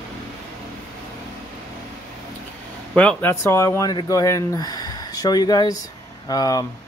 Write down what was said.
Well, that's all I wanted to go ahead and show you guys.